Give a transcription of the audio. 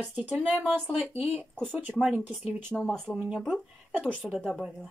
Растительное масло и кусочек маленький сливочного масла у меня был, я тоже сюда добавила.